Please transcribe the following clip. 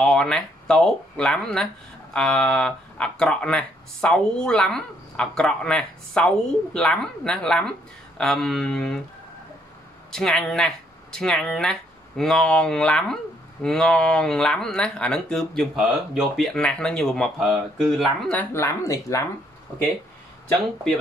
ណាស់ tốt lắm ណា អឺអាក្រក់ណាស់ xấu lắm អាក្រក់ណាស់ xấu lắm ណា lắm អឺឆ្ងាញ់ណាស់ឆ្ងាញ់ណាស់ Ngon lắm, ngon lắm ណាអាហ្នឹងគឺយើងប្រើយកពាក្យណាស់ហ្នឹងយើងមកប្រើគឺ lắm ណា lắm នេះ lắm។ OK អញ្ចឹងពាក្យ។